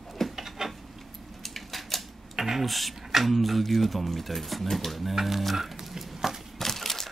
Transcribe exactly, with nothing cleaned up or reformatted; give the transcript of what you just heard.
おろしポン酢牛丼みたいですね、これね。